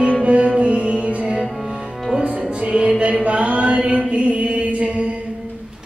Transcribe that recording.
की जय, बोल सच्चे दरबार की जय।